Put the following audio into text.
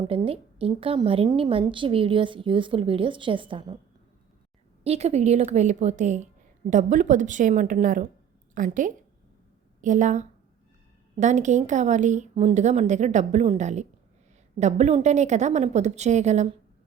ఉంటుంది. ఇంకా మరిన్ని మంచి videos, useful videos చేస్తాను. ఇక వీడియోలోకి వెళ్ళిపోతే, డబ్బులు పొదుపు చేయమంటున్నారు అంటే ఎలా? దానికి ఏం కావాలి? ముందుగా మన దగ్గర డబ్బులు ఉండాలి. డబ్బులు ఉంటేనే కదా మనం పొదుపు చేయగలం.